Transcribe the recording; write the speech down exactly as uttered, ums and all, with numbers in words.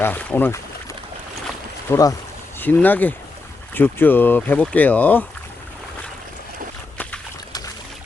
자, 오늘 도라 신나게 줍줍 해볼게요.